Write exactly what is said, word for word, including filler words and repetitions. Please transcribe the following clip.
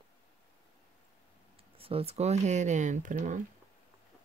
So let's go ahead and put them on.